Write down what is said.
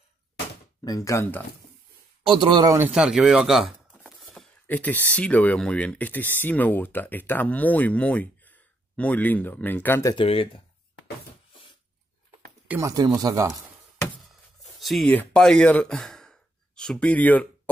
Me encanta. Otro Dragon Star que veo acá. Este sí lo veo muy bien. Este sí me gusta. Está muy, muy, muy lindo. Me encanta este Vegeta. ¿Qué más tenemos acá? Sí, Spider Superior.